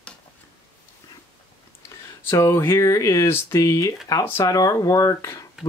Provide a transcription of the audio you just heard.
So here is the outside artwork.